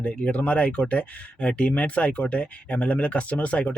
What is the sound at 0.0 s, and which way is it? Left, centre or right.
Speech, left.